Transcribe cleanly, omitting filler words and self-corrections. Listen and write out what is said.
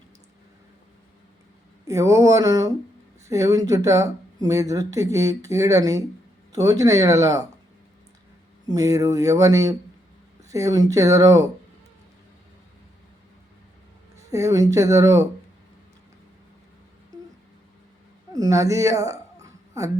యెహోవాను సేవించుట మీ దృష్టికి కీడని తోచిన యెడల మీరు ఎవని సేవించెదరో నది.